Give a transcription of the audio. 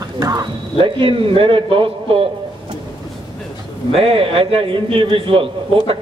लेकिन मेरे दोस्तों, मैं as a individual हो सकता।